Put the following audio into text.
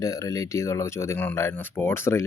Relate ചെയ്തുള്ള ചോദ്യങ്ങളുണ്ടായിരുന്നു, sports.